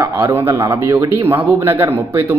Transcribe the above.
641, Mahabub Nagar 39.